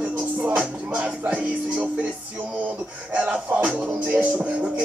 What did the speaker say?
Eu tô só demais pra isso e ofereci o mundo. Ela falou, não deixo. Eu